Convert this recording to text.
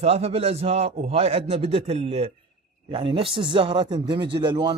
كثافة بالازهار، وهاي عندنا بدت يعني نفس الزهرة تندمج الألوان.